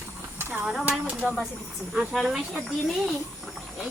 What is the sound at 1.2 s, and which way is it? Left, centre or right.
Speech, centre.